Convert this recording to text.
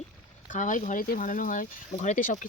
খাওয়া হয়, ঘরেতে বানানো হয়, ঘরেতে সব।